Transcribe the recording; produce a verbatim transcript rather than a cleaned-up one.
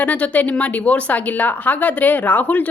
ಜೊತೆ ನಿಮ್ಮ ಡಿವೋರ್ಸ್ ಆಗಿಲ್ಲ, ಹಾಗಾದ್ರೆ ರಾಹುಲ್.